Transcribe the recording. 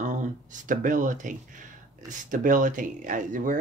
On stability. Stability. We're